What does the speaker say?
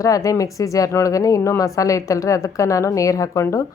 ಅದೇ ಮಿಕ್ಸಿ ಜಾರ್ನೊಳಗನೆ ಇನ್ನೂ ಮಸಾಲೆ ಇತ್ತಲ್ರಿ, ಅದಕ್ಕೆ ನಾನು ನೀರು ಹಾಕ್ಕೊಂಡು.